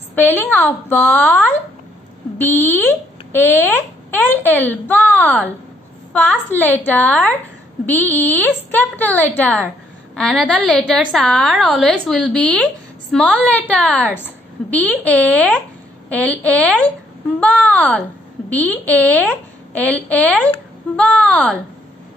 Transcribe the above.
Spelling of ball, B-A-L-L, ball. First letter B is capital letter. Another letters are always will be small letters. B-A-L-L, ball. B-A-L-L, ball.